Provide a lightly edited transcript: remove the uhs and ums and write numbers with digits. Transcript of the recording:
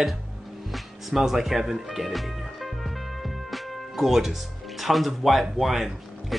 Smells like heaven, get it in you. Gorgeous. Tons of white wine.